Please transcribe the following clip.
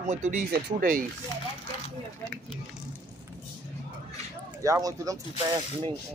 Went through these in 2 days. Yeah, that's definitely a bunny. Y'all went through them too fast for me.